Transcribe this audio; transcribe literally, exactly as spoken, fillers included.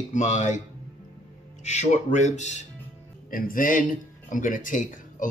My short ribs, and then I'm gonna take a